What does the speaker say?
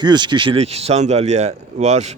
100 kişilik sandalye var.